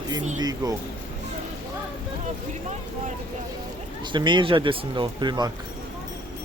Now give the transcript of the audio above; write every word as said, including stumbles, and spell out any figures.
Indigo. Aa, Primark vardı bir yerlerde. İşte Mehir Caddesi'nde o Primark.